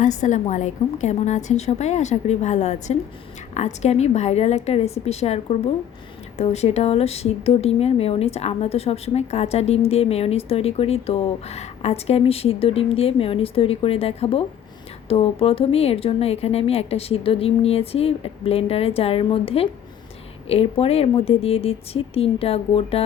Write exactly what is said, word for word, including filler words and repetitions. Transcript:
আসসালামু আলাইকুম, কেমন আছেন সবাই? আশা করি ভালো আছেন। আজকে আমি ভাইরাল একটা রেসিপি শেয়ার করব। তো সেটা হলো সিদ্ধ ডিমের মেয়োনিজ। আমরা তো সবসময় কাঁচা ডিম দিয়ে মেয়োনিজ তৈরি করি, তো আজকে আমি সিদ্ধ ডিম দিয়ে মেয়োনিজ তৈরি করে দেখাবো। তো প্রথমেই এর জন্য এখানে আমি একটা সিদ্ধ ডিম নিয়েছি ব্লেন্ডারের জারের মধ্যে। এরপরে এর মধ্যে দিয়ে দিচ্ছি তিনটা গোটা।